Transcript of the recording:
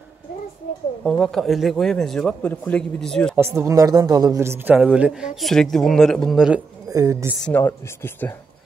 Biraz Lego. Ama bak Lego'ya benziyor. Bak böyle kule gibi diziyor. Aslında bunlardan da alabiliriz bir tane böyle sürekli bunları dizsin üst üste.